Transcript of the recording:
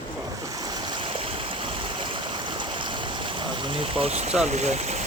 अजूनही पाऊस चालूच आहे.